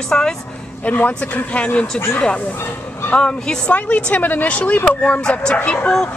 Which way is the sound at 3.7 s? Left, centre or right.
Left.